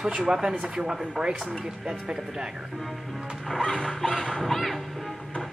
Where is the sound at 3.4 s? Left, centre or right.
Centre.